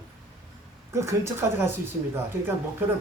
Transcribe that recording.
그 근처까지 갈 수 있습니다. 그러니까 목표를.